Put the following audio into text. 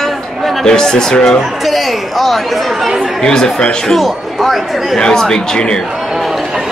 There's Cicero. Today on. He was a freshman. Cool. All right. Today Now he's a big junior.